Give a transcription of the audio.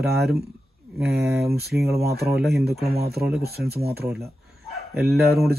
അവരാരും മുസ്ലിങ്ങൾ മാത്രമല്ല, ഹിന്ദുക്കൾ മാത്രമല്ല, ക്രിസ്ത്യൻസ് മാത്രമല്ല, എല്ലാവരും കൂടി.